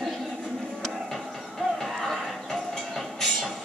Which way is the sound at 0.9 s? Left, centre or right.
Centre.